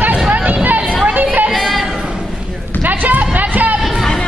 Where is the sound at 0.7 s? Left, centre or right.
Right.